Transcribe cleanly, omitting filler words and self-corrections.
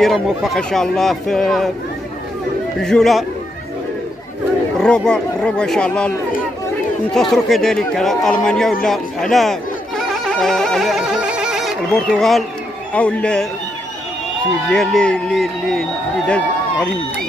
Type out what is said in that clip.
موفقة ان شاء الله في الجولة الربع ان شاء الله ننتصروا كذلك على ألمانيا ولا على البرتغال أو السويد اللي داز غادي.